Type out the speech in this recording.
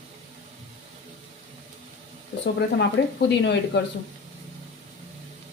તો સૌપ્રથમ આપણે ફુદીનો એડ કરશું.